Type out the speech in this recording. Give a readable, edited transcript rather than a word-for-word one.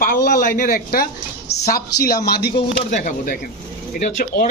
পাল্লা লাইনের একটা সাপচিলা মাদি কবুতর দেখাবো। দেখেন, এটা হচ্ছে।